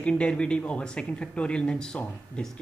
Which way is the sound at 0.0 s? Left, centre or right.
Centre.